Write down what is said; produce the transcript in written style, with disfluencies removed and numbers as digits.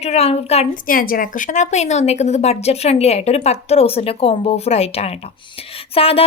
To Round gardens. ഞാൻ ജനകൃഷ്ണൻ. അപ്പോൾ ഇന്ന് വന്നേക്കുന്നത് ബഡ്ജറ്റ് ഫ്രണ്ട്ലി ആയിട്ട് ഒരു 10 റോസിന്റെ കോംബോ ഓഫർ ആയിട്ടാണ് കേട്ടോ. സാധാ.